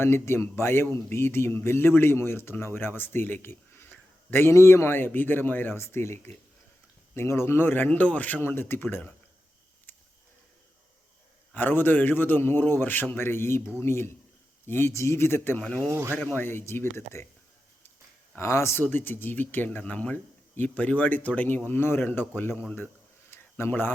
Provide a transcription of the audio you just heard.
സാന്നിധ്യം ഭയവും ഭീതിയും വെല്ലുവിളിയും ഉയർത്തുന്ന ഒരവസ്ഥയിലേക്ക്, ദയനീയമായ ഭീകരമായൊരവസ്ഥയിലേക്ക് നിങ്ങൾ ഒന്നോ രണ്ടോ വർഷം കൊണ്ട് എത്തിപ്പെടുകയാണ്. 60ഓ 70ഓ 100ഓ വർഷം വരെ ഈ ഭൂമിയിൽ ഈ ജീവിതത്തെ, മനോഹരമായ ഈ ജീവിതത്തെ ആസ്വദിച്ച് ജീവിക്കേണ്ട നമ്മൾ ഈ പരിപാടി തുടങ്ങി ഒന്നോ രണ്ടോ കൊല്ലം കൊണ്ട് നമ്മൾ.